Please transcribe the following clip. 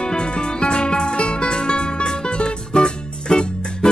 (no speech)